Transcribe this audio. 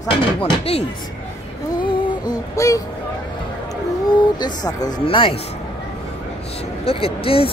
I need one of these. Ooh, ooh, wee. Ooh, this sucker's nice. Look at this.